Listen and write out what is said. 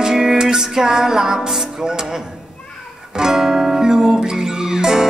Jusqu'à l'abscon, l'oubli.